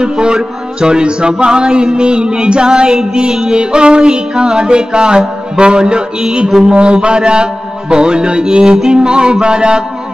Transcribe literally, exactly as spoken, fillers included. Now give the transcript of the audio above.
পর। চল সবাই মিলে যাই দিয়ে ওই কাঁধে কাঁধ, বলো ঈদ মোবারক, বলো ঈদ মোবারক।